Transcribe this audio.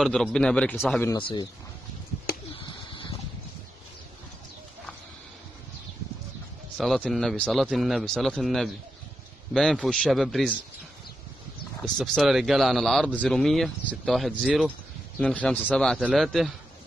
ربنا يبارك لصاحب النصيب. صلاة النبي، صلاة النبي، صلاة النبي. باين في وشها باب رزق. الاستفسار يا رجالة عن العرض 0100 610 2573.